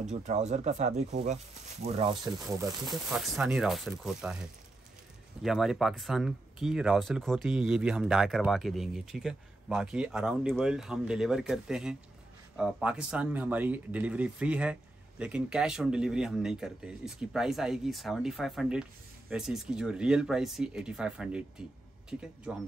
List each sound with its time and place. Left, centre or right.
0.1 s speech: right
2.9 s speech: centre